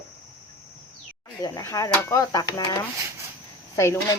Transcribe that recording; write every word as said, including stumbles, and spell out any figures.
เดือดนะคะ เราก็ตักน้ำ ใส่ลงใน